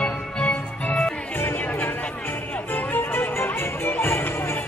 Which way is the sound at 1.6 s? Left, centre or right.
Left.